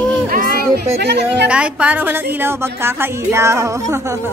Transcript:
Sige, pwede yan. Kahit parang walang ilaw, magkakailaw.